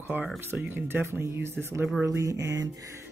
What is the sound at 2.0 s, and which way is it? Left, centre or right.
Speech, right.